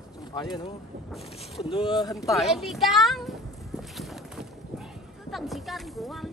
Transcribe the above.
哎呀，喏，很多很大。你讲，这当时间过啊。